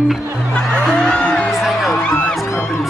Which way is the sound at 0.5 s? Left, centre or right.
Centre.